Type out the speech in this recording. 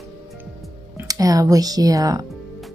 Welche.